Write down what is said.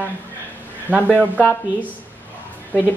Number of copies. Pwede.